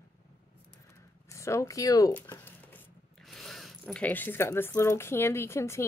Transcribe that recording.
So cute. Okay, she's got this little candy container.